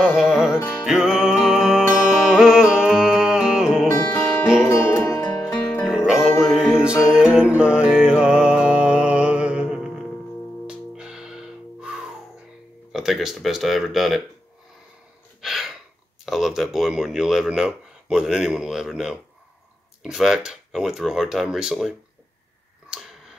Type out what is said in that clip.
Heart. You, oh, you're always in my heart. I think it's the best I ever done it. I love that boy more than you'll ever know, more than anyone will ever know. In fact, I went through a hard time recently.